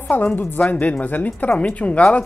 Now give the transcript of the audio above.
Falando do design dele, mas é literalmente um Galaxy.